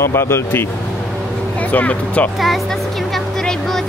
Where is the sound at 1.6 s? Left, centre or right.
Left.